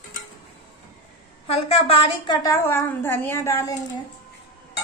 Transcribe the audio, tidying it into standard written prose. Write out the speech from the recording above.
हल्का बारीक कटा हुआ हम धनिया डालेंगे।